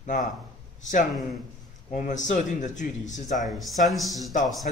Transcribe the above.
那像我们设定的距离是在30到